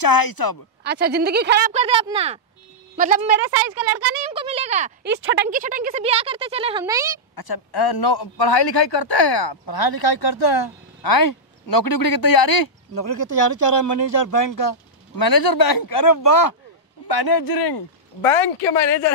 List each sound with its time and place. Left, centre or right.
0.0 s a man's voice: left
0.8 s speech: centre
3.5 s speech: centre
7.3 s a man's voice: left
18.2 s speech: centre